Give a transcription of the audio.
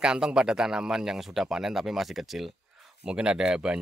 Kantong pada tanaman yang sudah panen tapi masih kecil. Mungkin ada banyak.